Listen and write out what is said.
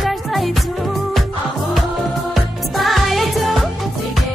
ጣይቱ።